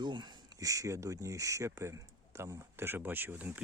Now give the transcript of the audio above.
І ще до однієї щепи, там теж я бачив один.